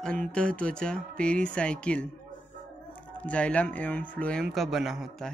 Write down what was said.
अंतःत्वचा pericycle, xylem एवं phloem का बना होता है।